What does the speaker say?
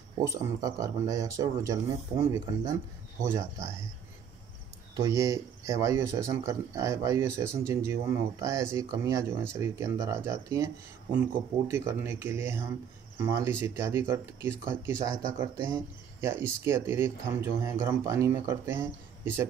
उस अम्ल का कार्बन डाइऑक्साइड और जल में पूर्ण विखंडन हो जाता है। तो ये अवायवीय श्वसन जिन जीवों में होता है, ऐसी कमियां जो हैं शरीर के अंदर आ जाती हैं, उनको पूर्ति करने के लिए हम मालिश इत्यादि की सहायता करते हैं, या इसके अतिरिक्त हम जो हैं गर्म पानी में करते हैं, जिससे।